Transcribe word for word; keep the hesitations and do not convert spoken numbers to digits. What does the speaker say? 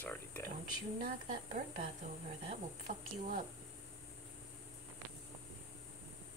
Already dead. Don't you knock that bird bath over. That will fuck you up.